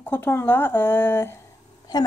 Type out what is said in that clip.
Kotonla hemen.